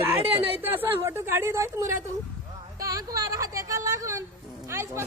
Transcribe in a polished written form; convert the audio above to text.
गाडयेन वयता आसा फोटो काडीत वयता मरे तूं. आंकवार आहा तेका लागून आयज.